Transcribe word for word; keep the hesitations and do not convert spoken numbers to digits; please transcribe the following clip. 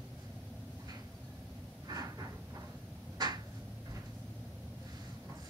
(no speech)